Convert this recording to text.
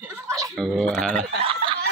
Oh, alah.